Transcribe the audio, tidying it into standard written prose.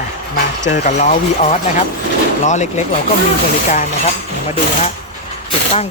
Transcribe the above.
มาเจอกับล้อ Vios นะครับ ล้อเล็กๆ เราก็มีบริการนะครับเดี๋ยวมาดูฮะ ติดตั้ง